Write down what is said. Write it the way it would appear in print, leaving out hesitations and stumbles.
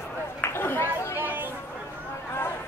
Bye, Jane.